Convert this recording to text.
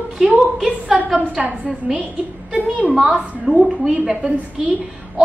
क्यों, किस सर्कमस्टेंसेस में इतनी मास लूट हुई वेपन्स की?